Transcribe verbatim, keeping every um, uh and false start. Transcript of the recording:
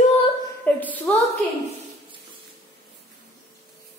It's working.